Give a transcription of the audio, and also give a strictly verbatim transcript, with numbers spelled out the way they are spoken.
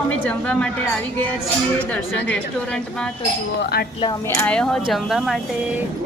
અમે જમવા માટે આવી ગયા છીએ દર્શન રેસ્ટોરન્ટમાં. તો જુઓ, આટલા અમે આવ્યા હો જમવા માટે.